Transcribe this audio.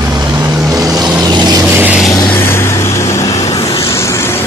(no speech)